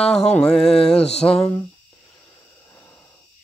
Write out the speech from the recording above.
Only son.